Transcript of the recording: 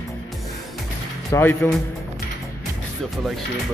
So how you feeling? Still feel like shit, but.